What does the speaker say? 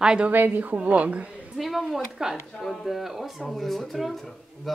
Ajde, uvedi ih u vlog. Snimamo od kad? Od 8 ujutro? Da.